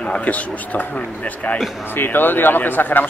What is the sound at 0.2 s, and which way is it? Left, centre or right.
Speech, left.